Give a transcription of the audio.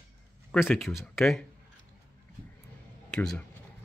Questa è chiusa, ok? Chiusa.